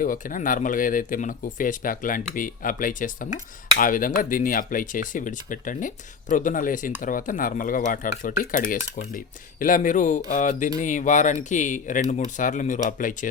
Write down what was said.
ఓకేనా? నార్మల్గా ఏదైతే మనకు ఫేస్ ప్యాక్ లాంటివి అప్లై చేస్తామో ఆ విధంగా దీన్ని అప్లై చేసి విడిచిపెట్టండి. ప్రొద్దున లేచిన తర్వాత నార్మల్గా వాటర్ తోటి కడిగేసుకోండి. ఇలా మీరు దీన్ని వారానికి 2-3 సార్లు మీరు అప్లై